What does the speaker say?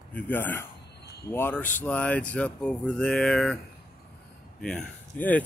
We've got water slides up over there. Yeah,